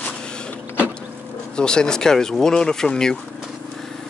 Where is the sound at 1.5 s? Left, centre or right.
Centre.